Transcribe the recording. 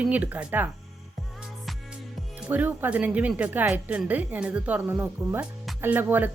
പുഴുങ്ങിയെടുക്കാം കേട്ടോ. അപ്പോൾ ഒരു 15 മിനിറ്റൊക്കെ ആയിട്ടുണ്ട്. ഞാനിത് തുറന്ന് നോക്കുമ്പോൾ നല്ലപോലെ.